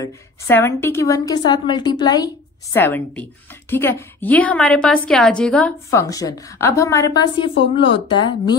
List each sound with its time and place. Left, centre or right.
0.0 s a woman's voice: centre